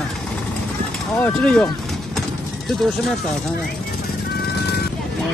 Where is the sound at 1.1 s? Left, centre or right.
Centre.